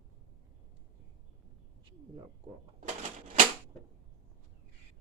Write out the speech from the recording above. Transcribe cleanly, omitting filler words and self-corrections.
แล้วก็